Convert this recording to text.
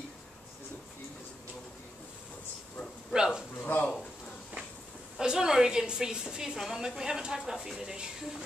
Is it phi? Is it rho? What's rho? Rho. Rho. I was wondering where you're getting phi from. I'm like, we haven't talked about phi today.